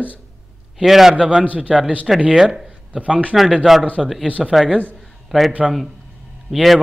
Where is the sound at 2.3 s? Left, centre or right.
Centre.